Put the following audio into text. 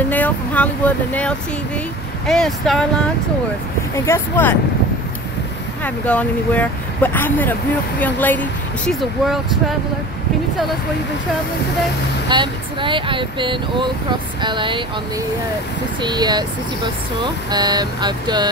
Linnell from Hollywood Linnell TV and Starline Tours. And guess what? I haven't gone anywhere, but I met a beautiful young lady, and she's a world traveler. Can you tell us where you've been traveling today? Today I have been all across LA on the city bus tour. I've done